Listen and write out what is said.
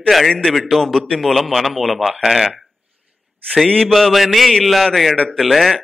அழிந்து விட்டோம் புத்தி மூலம் மனம் மூலமாக. செய்பவனே இல்லாத இடத்துல.